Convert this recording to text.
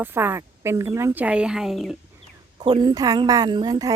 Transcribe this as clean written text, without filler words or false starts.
ฝากเป็นกำลังใจให้ คนทางบ้านเมืองไทย